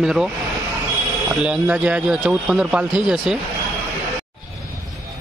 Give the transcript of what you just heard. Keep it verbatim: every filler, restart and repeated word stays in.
મિત્રો, એટલે અંદાજે આજે ચૌદ પંદર પાલ થઈ જશે.